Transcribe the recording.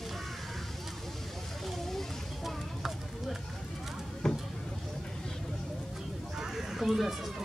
Comment ça se